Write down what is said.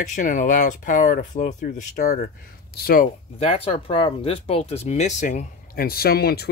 And allows power to flow through the starter. So that's our problem. This bolt is missing and someone